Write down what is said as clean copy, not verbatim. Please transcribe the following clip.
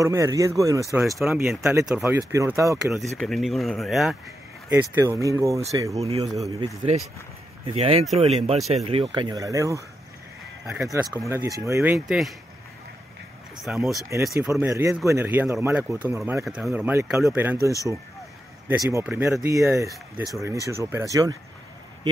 Informe de riesgo de nuestro gestor ambiental, Héctor Fabio Espino Hurtado, que nos dice que no hay ninguna novedad este domingo 11 de junio de 2023. Desde adentro del embalse del río Cañaveralejo, acá entre las comunas 19 y 20. Estamos en este informe de riesgo, energía normal, acueducto normal, alcantarillado normal, el cable operando en su 11º día de su reinicio de su operación.